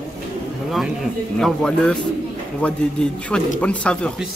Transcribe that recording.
Voilà. Là, on voit l'œuf, on voit tu vois, des bonnes saveurs. En plus,